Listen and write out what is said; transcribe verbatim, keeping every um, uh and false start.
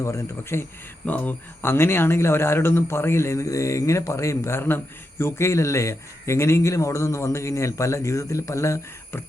പറഞ്ഞിട്ട്. പക്ഷേ അങ്ങനെയാണെങ്കിൽ അവരാരോടൊന്നും പറയില്ല. എങ്ങനെ പറയും? കാരണം യു കെയിലല്ലേ, എങ്ങനെയെങ്കിലും അവിടെ നിന്ന് വന്നു കഴിഞ്ഞാൽ പല ജീവിതത്തിൽ പല.